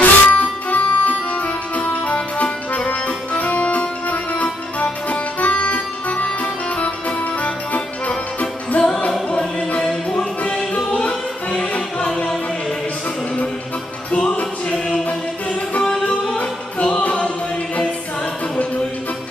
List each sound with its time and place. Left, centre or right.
0.0 s music: left
9.3 s music: left
14.1 s music: left
16.1 s singing: left